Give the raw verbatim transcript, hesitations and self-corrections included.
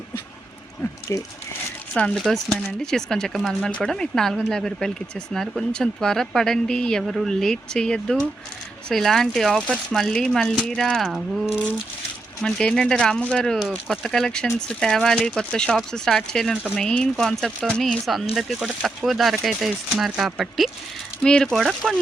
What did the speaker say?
Okay, so అందుకోసమేనండి. చూసుకొని చక్క మల్మల్ కూడా మీకు నాలుగు వందల యాభై రూపాయలకి ఇచ్చేస్తున్నారు. కొంచెం త్వరపడండి, ఎవరు లేట్ చేయొద్దు. సో ఇలాంటి ఆఫర్స్ మళ్ళీ మళ్ళీ రావు. మనకేంటంటే రాము గారు కొత్త కలెక్షన్స్ తేవాలి, కొత్త షాప్స్ స్టార్ట్ చేయాలని ఒక మెయిన్ కాన్సెప్ట్తోని, సో అందరికీ కూడా తక్కువ ధరకైతే ఇస్తున్నారు కాబట్టి మీరు కూడా కొంచెం.